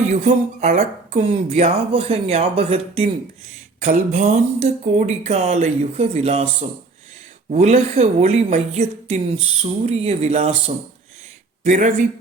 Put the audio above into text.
யுகம் அளக்கும் வியாபக ஞாபகத்தின் கல்பாந்த கோடிகால யுக விலாசம், உலக ஒளி மையத்தின் சூரிய விலாசம், பிறவி.